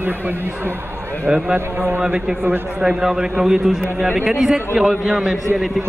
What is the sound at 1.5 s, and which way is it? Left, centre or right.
Speech, right.